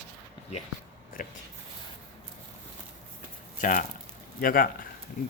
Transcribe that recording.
예, 그렇게. 자, 여가.